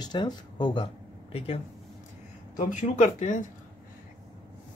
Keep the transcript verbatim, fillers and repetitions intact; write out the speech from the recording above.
Distance होगा। ठीक है, तो हम शुरू करते हैं।